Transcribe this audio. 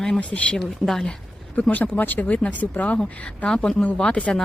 Піднімаємося ще далі. Тут можна побачити вид на всю Прагу та помилуватися.